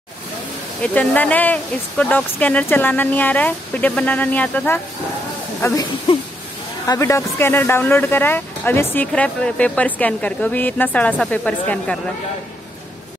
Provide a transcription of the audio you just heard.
ये चंदन है, इसको डॉक स्कैनर चलाना नहीं आ रहा है, पीडीएफ बनाना नहीं आता था। अभी dock scanner download करा है, अभी सीख रहा है पेपर स्कैन करके। अभी इतना सड़ा सा पेपर स्कैन कर रहा है।